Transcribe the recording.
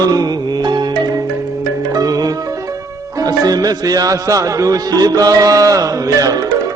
အစင်မဆရာအစတို့ရှိပါပါဗျာ။